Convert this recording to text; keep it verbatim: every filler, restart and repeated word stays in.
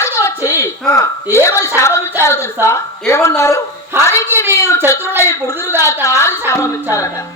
వచ్చి ఆ. ఏమని శాపం ఇచ్చారో తెలుసా? ఏమన్నారు? హరికి మీరు చతురులై పుడుదురుగాక అని శాపం ఇచ్చారట.